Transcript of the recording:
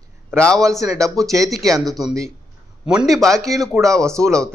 రావాల్సిన డబ్బు చేతికి అందుతుంది. మొండి బాకీలు కూడా వసూలవుతాయి.